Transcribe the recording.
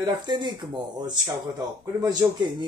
楽天リンクも使うこと、これも条件に。